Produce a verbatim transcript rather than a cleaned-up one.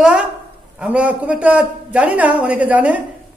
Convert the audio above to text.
আমরা খুব একটা জানি না, অনেকে জানে।